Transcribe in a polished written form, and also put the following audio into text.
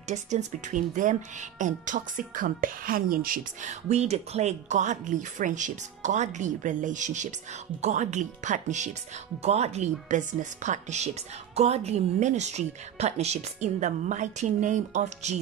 Distance between them and toxic companionships. We declare godly friendships, godly relationships, godly partnerships, godly business partnerships, godly ministry partnerships in the mighty name of Jesus.